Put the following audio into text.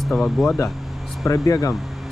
Года с пробегом.